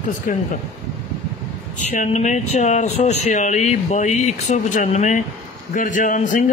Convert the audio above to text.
Second. 9644622195, Gurjan Singh.